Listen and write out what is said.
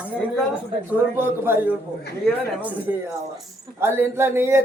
ఇంకా? చూడిపోక మరి చూడిపో. ఏమైనా? వాళ్ళ ఇంట్లో నీయే.